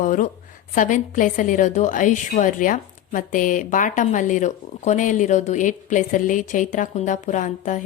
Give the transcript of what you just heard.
ಅವರು. ಸೆವೆಂತ್ ಪ್ಲೇಸಲ್ಲಿರೋದು ಐಶ್ವರ್ಯ, ಮತ್ತು ಬಾಟಮಲ್ಲಿರೋ ಕೊನೆಯಲ್ಲಿರೋದು ಏಯ್ಟ್ ಪ್ಲೇಸಲ್ಲಿ ಚೈತ್ರ ಕುಂದಾಪುರ ಅಂತ.